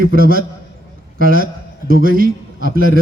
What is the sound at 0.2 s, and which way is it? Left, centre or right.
Speech, right.